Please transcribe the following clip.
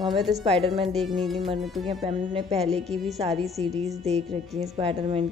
हमें तो स्पाइडरमैन देखनी थी मन, क्योंकि हमने पहले की भी सारी सीरीज़ देख रखी है स्पाइडरमैन।